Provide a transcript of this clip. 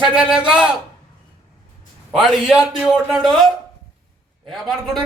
లేదు. వాడు ఈఆర్డీ ఉన్నాడు, ఏమనుకుంటున్నాడు?